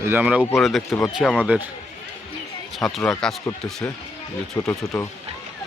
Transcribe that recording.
এই যে আমরা উপরে দেখতে পাচ্ছি আমাদের ছাত্ররা কাজ করতেছে, যে ছোট ছোট।